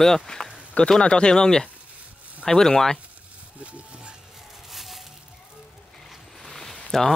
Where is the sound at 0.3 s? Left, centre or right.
Left.